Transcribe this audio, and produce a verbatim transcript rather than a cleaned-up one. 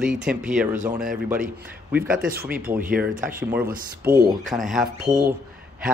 Lee, Tempe, Arizona, everybody. We've got this swimming pool here. It's actually more of a spool, kind of half pool, half.